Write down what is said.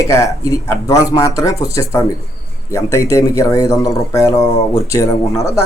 ఇక ఇది అడ్వాన్స్ మాత్రమే ఫస్ట్ ఇస్తాను మీకు. ఎంతైతే మీకు 2500 రూపాయలు వర్క్ చేయాలనుకుంటున్నారో.